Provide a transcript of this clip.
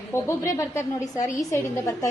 ಒಬ್ಬೊಬ್ರೆ ಬರ್ತಾರೆ ನೋಡಿ ಸರ್, ಈ ಸೈಡ್ ಇಂದ ಬರ್ತಾ.